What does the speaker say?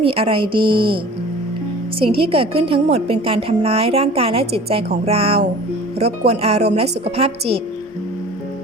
มีอะไรดี สิ่งที่เกิดขึ้นทั้งหมดเป็นการทำร้ายร่างกายและจิตใจของเรา รบกวนอารมณ์และสุขภาพจิต